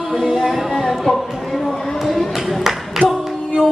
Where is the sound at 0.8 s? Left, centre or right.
Centre.